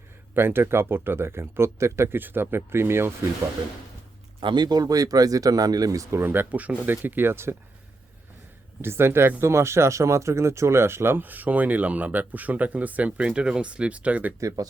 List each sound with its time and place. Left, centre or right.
0.3 s speech: right
2.1 s speech: right
4.4 s speech: right
8.8 s speech: right
14.4 s speech: right